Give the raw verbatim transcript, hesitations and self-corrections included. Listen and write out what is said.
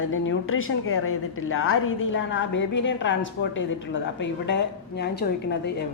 അതിൻ്റെ nutrition care ചെയ്തിട്ടില്ല. ആ രീതിയിലാണ് ആ ബേബീനെ ട്രാൻസ്പോർട്ട് ചെയ്തിട്ടുള്ളത്. അപ്പോൾ ഇവിടെ ഞാൻ ചോദിക്കുന്നത്.